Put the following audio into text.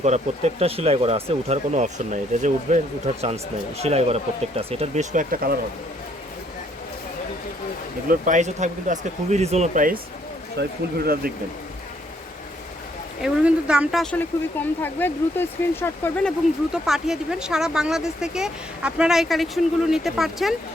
করা প্রত্যেকটা সেলাই করা আছে, উঠার কোনো অপশন নাই। এটা যে উঠবে, উঠার চান্স নেই, সেলাই করা প্রত্যেকটা আছে। এটার বেশ কয়েকটা কালার হবে। এগুলোর প্রাইসও থাকবে কিন্তু আজকে খুবই রিজনেবল প্রাইস। সবাই ফুল ভিডিওটা দেখবেন। এগুলো কিন্তু দামটা আসলে খুবই কম থাকবে। দ্রুত স্ক্রিনশট করবেন এবং দ্রুত পাঠিয়ে দিবেন। সারা বাংলাদেশ থেকে আপনারা এই কালেকশনগুলো নিতে পারছেন।